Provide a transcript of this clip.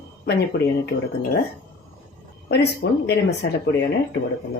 മഞ്ഞൾപ്പൊടിയാണ് ഇട്ട് കൊടുക്കുന്നത്. 1 സ്പൂൺ ഗരം മസാലപ്പൊടിയാണ് ഇട്ട് കൊടുക്കുന്നത്.